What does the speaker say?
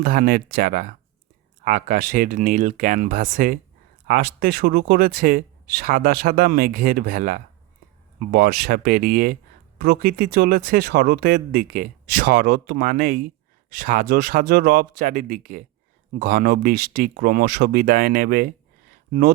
ধানের চারা। আকাশের নীল ক্যানভাসে আসতে শুরু করেছে সাদা সাদা মেঘের ভেলা। বর্ষা পেরিয়ে প্রকৃতি চলেছে শরতের দিকে। শরৎ মানেই সাজো সাজো রব চারিদিকে। ঘন বৃষ্টি ক্রমশ বিদায় নেবে।